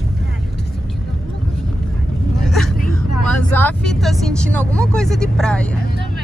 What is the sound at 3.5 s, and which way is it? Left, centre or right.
Speech, centre.